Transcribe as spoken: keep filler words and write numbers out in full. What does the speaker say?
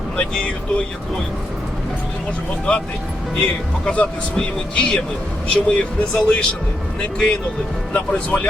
Надією той, якою ми можемо дати і показати своїми діями, що ми їх не залишили, не кинули на призволяще.